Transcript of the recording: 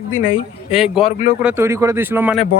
একদিনেই এই গড়গুলো করে তৈরি করে দিয়েছিল, মানে।